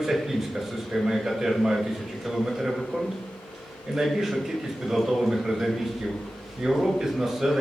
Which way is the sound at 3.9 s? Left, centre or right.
Centre.